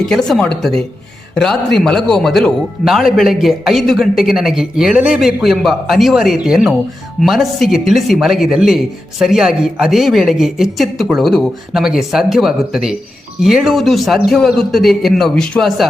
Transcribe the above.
ಕೆಲಸ ಮಾಡುತ್ತದೆ. ರಾತ್ರಿ ಮಲಗುವ ಮೊದಲು ನಾಳೆ ಬೆಳಗ್ಗೆ 5 ಗಂಟೆಗೆ ನನಗೆ ಏಳಲೇಬೇಕು ಎಂಬ ಅನಿವಾರ್ಯತೆಯನ್ನು ಮನಸ್ಸಿಗೆ ತಿಳಿಸಿ ಮಲಗಿದಲ್ಲಿ ಸರಿಯಾಗಿ ಅದೇ ವೇಳೆಗೆ ಎಚ್ಚೆತ್ತುಕೊಳ್ಳುವುದು ನಮಗೆ ಸಾಧ್ಯವಾಗುತ್ತದೆ. ಏಳುವುದು ಸಾಧ್ಯವಾಗುತ್ತದೆ ಎನ್ನುವ ವಿಶ್ವಾಸ.